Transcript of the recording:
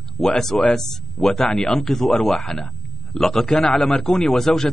و SOS، وتعني أنقذوا أرواحنا. لقد كان على ماركوني وزوجته.